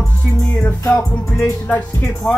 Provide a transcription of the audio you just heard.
See me in a fell compilation like Skip Hart.